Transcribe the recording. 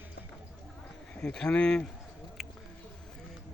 এখানে।